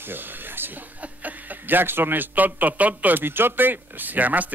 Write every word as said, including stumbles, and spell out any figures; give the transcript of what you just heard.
Jackson es tonto, tonto de pichote, y además.